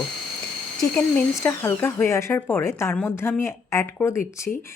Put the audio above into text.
Chicken মিন্সটা হালকা হয়ে আসার পরে তার মধ্যে আমি অ্যাড করে দিচ্ছি।